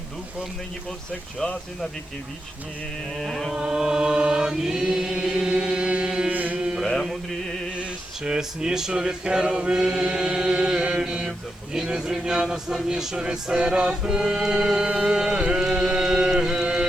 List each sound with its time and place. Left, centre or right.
3.2 s mantra: centre
3.5 s a sound: centre
5.2 s chant: centre
6.3 s mantra: right
6.6 s mantra: centre
7.8 s a sound: centre
15.4 s carnatic music: centre